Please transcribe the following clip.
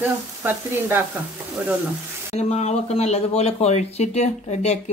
പത്തിരി ഉണ്ടാക്കാം ഓരോന്നും. അങ്ങനെ മാവൊക്കെ നല്ലതുപോലെ കുഴച്ചിട്ട് റെഡിയാക്കി.